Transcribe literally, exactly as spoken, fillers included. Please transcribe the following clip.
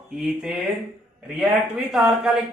Ethane react with alkalic.